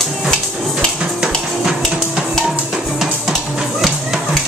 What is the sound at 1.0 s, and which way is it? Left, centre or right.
Music, centre.